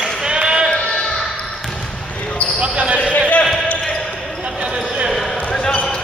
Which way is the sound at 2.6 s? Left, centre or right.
Right.